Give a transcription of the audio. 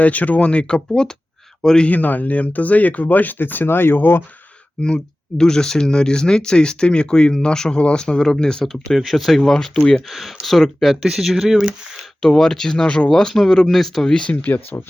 Червоний капот, оригінальний МТЗ, як ви бачите, ціна його, ну, дуже сильно різниця із тим, якої нашого власного виробництва. Тобто, якщо цей вартує 45 тисяч гривень, то вартість нашого власного виробництва 8500.